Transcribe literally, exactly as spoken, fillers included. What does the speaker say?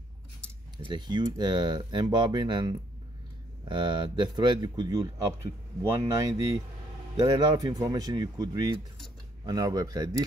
It's a huge uh, end bobbin, and uh, the thread you could use up to one ninety. There are a lot of information you could read on our website. This